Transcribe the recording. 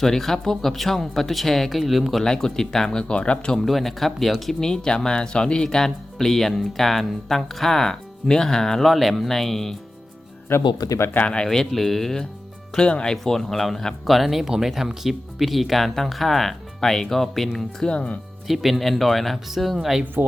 สวัสดีครับพบกับช่องปัตุแชร์ก็อย่าลืมกดไลค์กดติดตามกันก่อนรับชมด้วยนะครับ เดี๋ยวคลิปนี้จะมาสอนวิธีการเปลี่ยนการตั้งค่าเนื้อหาล่อแหลมใน ระบบปฏิบัติการ iOS หรือเครื่อง iPhone ของเรานะครับ ก่อนหน้านี้ผมได้ทำคลิปวิธีการตั้งค่าไปก็เป็นเครื่องที่เป็น Android นะครับ ซึ่ง iPhone